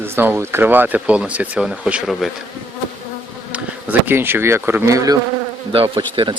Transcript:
Знову відкривати повністю, я цього не хочу робити. Закінчив я кормівлю, дав по 14.